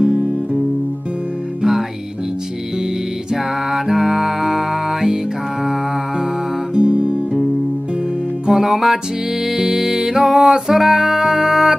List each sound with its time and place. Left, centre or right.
0.0 s music: centre
1.6 s music: centre
3.7 s music: centre
6.7 s music: right
8.5 s music: centre